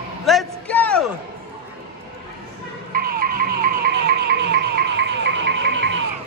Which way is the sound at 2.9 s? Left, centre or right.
Right.